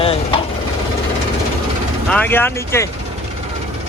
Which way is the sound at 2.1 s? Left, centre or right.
Centre.